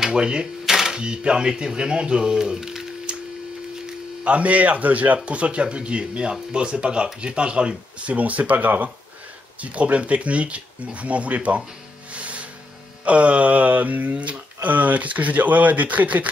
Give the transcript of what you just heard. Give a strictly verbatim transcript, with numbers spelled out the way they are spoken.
Vous voyez, qui permettaient vraiment de... Ah merde, j'ai la console qui a bugué. Merde, bon, c'est pas grave, j'éteins, je rallume. C'est bon, c'est pas grave. Hein. Petit problème technique, vous m'en voulez pas. Hein. Euh, euh, qu'est-ce que je veux dire? Ouais, ouais, des très très très